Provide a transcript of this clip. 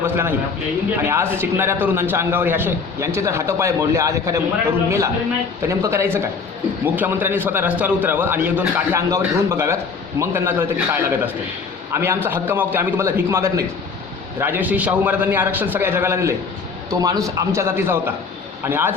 बसल्या नाही. आणि आज शिकणाऱ्या तरुणांच्या अंगावर हे असे यांचे जर हातपाय मोडले, आज एखाद्या तरुण मेला तर नेमकं करायचं काय? मुख्यमंत्र्यांनी स्वतः रस्त्यावर उतरावं आणि एक दोन काठ्या अंगावर घेऊन बघाव्यात, मग त्यांना कळतं की काय लागत असतं. आम्ही आमचा हक्क मागतो, आम्ही तुम्हाला भीक मागत नाहीत. राजर्षी शाहू महाराजांनी आरक्षण सगळ्या जगाला दिले, तो माणूस आमच्या जातीचा होता आणि आज.